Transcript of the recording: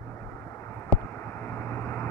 (no speech)